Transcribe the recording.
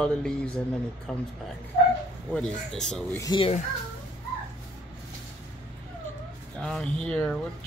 All the leaves and then it comes back. What is this over here? Down here, what